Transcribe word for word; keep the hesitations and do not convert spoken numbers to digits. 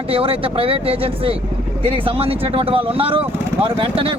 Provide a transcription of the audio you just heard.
ఎవరైతే private agency దీనికి సంబంధించినటువంటి వాళ్ళు ఉన్నారో వారు వెంటనే.